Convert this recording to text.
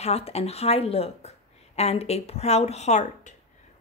Hath an high look and a proud heart.